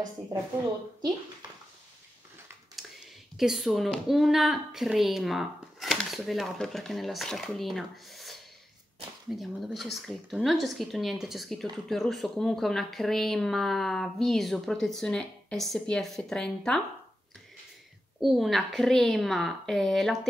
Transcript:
Questi tre prodotti che sono una crema, adesso ve la apro perché nella scatolina vediamo dove c'è scritto, non c'è scritto niente, c'è scritto tutto in russo. Comunque è una crema viso protezione SPF 30, una crema latte.